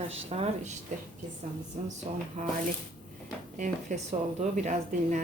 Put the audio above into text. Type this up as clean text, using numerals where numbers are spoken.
Arkadaşlar, işte pizzamızın son hali. Enfes oldu. Biraz dinlen.